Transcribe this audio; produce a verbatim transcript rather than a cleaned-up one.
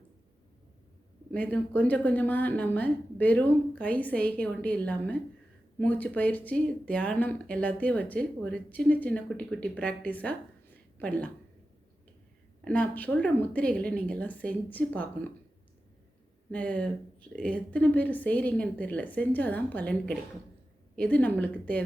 மெது கொஞ்சம் கொஞ்சமாக நம்ம வெறும் கை செய்கை ஒண்டி இல்லாமல் மூச்சு பயிற்சி, தியானம் எல்லாத்தையும் வச்சு ஒரு சின்ன சின்ன குட்டி குட்டி ப்ராக்டிஸாக பண்ணலாம். நான் சொல்கிற முத்திரைகளை நீங்கள்லாம் செஞ்சு பார்க்கணும். எத்தனை பேர் செய்கிறீங்கன்னு தெரில, செஞ்சால் தான் பலன் கிடைக்கும். எது நம்மளுக்கு தேவை?